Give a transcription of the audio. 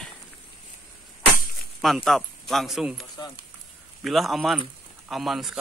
Mantap, langsung. Bilah aman, aman sekali.